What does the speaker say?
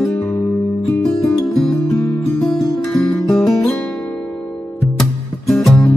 (no speech)